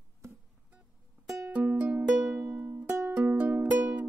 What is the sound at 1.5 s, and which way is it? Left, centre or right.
Music, right.